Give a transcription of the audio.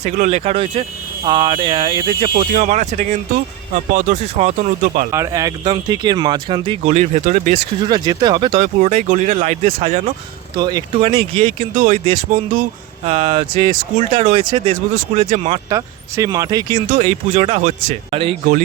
সেগুলো লেখা রয়েছে। আর এদের যে প্রতিমা বানাচ্ছে সেটা কিন্তু পদ্মশ্রী সনাতন রুদ্রপাল। আর একদম ঠিক এর মাঝখান দিয়ে গলির ভেতরে বেশ কিছুটা যেতে হবে, তবে পুরোটাই গলিটা লাইট দিয়ে সাজানো। তো একটুখানি গিয়েই কিন্তু ওই দেশবন্ধু যে স্কুলটা রয়েছে, দেশবন্ধু স্কুলের যে মাঠটা, সেই মাঠেই কিন্তু এই পুজোটা হচ্ছে। আর এই গলি।